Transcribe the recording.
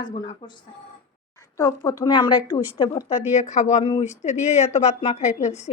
ভুনা করছে। তো প্রথমে আমরা একটু উস্তে ভর্তা দিয়ে খাবো। আমি উস্তে দিয়ে এত ভাত মাখাই ফেলছি।